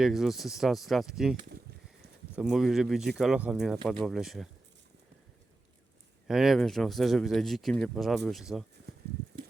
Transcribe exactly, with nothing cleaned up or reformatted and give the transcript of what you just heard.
Egzorcysta z klatki, to mówi, żeby dzika locha mnie napadła w lesie. Ja nie wiem, czy on chce, żeby te dziki mnie pożadły, czy co.